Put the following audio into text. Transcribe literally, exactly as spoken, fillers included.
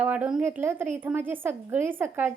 वाढवून घेतलं. तर इथं माझी सगळी सकाळची.